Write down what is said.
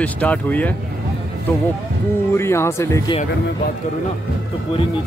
Start हुई है तो वो पूरी यहाँ से लेके, अगर मैं बात करूँ ना तो पूरी नीचे।